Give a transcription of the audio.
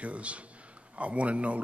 Because I want to know.